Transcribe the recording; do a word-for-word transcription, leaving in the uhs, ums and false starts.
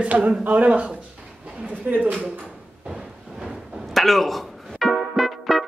El salón, ahora bajo. Te espere tonto. ¡Hasta luego!